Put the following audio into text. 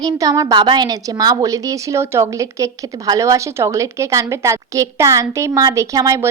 কিন্তু আমার বাবা এনেছে। মা বলে দিয়েছিল চকলেট কেক খেতে ভালোবাসে, চকলেট কেক আনবে। তার কেকটা আনতেই মা দেখে আমায়।